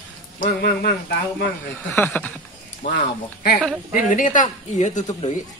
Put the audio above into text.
Mang, mang, mang, tahu mang. Mabok. Kayak, Din, gini kita iya tutup deui.